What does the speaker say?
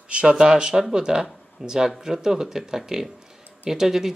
সদা সর্বদা জাগ্রত হতে থাকে। এটা যদি